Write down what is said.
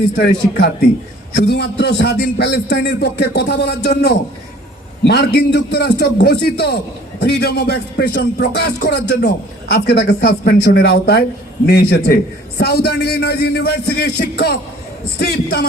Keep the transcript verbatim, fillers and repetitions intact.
সেমিস্টারের শিক্ষার্থী শুধুমাত্র স্বাধীন প্যালেস্টাইনের পক্ষে কথা বলার জন্য, মার্কিন যুক্তরাষ্ট্র ঘোষিত freedom of expression প্রকাশ করার জন্য আজকে তাকে সাসপেনশনের আওতায় নিয়ে এসেছে। সাউদার্ন ইলিনয়েজ ইউনিভার্সিটির শিক্ষক স্টিভ তামা।